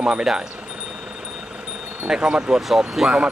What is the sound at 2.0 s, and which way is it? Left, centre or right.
Speech, centre.